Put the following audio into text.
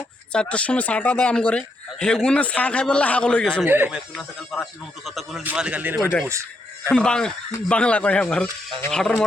4টার সময় চাটা দেয় আম করে, হেগুনে চা খাই পেলে হাগল হয়ে গেছে মনে। ওইটাই। বাংলা কয় আবার হাটের।